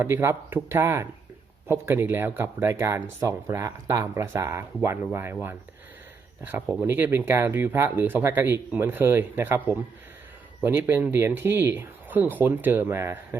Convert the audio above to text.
วัสดีครับทุกท่าน พบกันอีกแล้วกับรายการส่องพระตามประษาวันวายวัน นะครับผมวันนี้ก็จะเป็นการรีวิวพระหรือสัมภาษณ์กันอีกเหมือนเคยนะครับผม วันนี้เป็นเหรียญที่เพิ่งค้นเจอมานะ